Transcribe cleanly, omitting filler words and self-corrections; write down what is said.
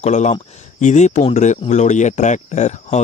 கொள்ளலாம். இதே போன்று உங்களுடைய டிராக்டர்,